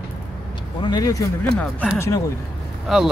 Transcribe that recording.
Onu nereye gömdü biliyor musun abi? Şunun içine koydu. Allah.